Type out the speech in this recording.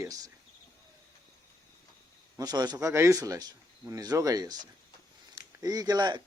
আছে। মই ছয় চকা গাড়ীও চলাইছোঁ, মোৰ নিজৰ গাড়ী আছে। এই কেলা।